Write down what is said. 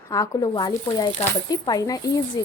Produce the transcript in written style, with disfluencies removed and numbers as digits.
ఆకులు వాలిపోయాయి కాబట్టి పైన ఈజీ.